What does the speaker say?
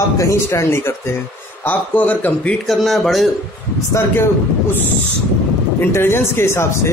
आप कहीं स्टैंड नहीं करते हैं। आपको अगर कम्पीट करना है बड़े स्तर के उस इंटेलिजेंस के हिसाब से।